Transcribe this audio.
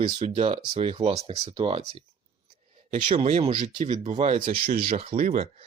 Суддя своїх власних ситуацій. Якщо в моєму житті відбувається щось жахливе,